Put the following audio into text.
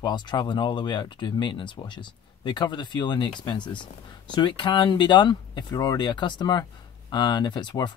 whilst travelling all the way out to do maintenance washes. They cover the fuel and the expenses. So it can be done if you're already a customer and if it's worth.